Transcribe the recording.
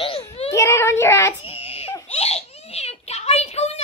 Get it on your head.